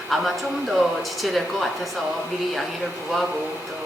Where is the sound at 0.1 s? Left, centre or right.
Centre.